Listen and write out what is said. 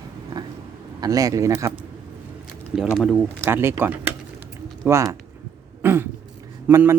อันแรกเลยนะครับ เดี๋ยวเรามาดูการ์ดเล็กก่อน ว่า มัน